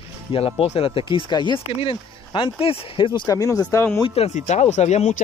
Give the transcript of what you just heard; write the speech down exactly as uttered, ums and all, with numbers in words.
Y a la poza de la Tequisca. Y es que miren, antes esos caminos estaban muy transitados, había mucha